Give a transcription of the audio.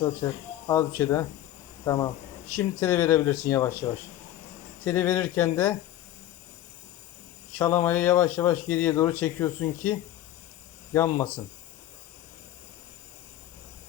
Çok güzel. Az bir şey daha. Tamam. Şimdi tele verebilirsin yavaş yavaş. Tele verirken de şalamayı yavaş yavaş geriye doğru çekiyorsun ki yanmasın.